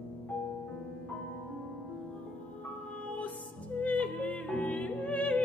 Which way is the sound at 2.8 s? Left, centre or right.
Left.